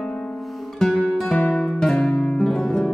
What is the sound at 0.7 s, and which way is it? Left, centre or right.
Music, centre.